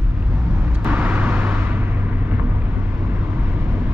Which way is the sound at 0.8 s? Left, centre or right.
Centre.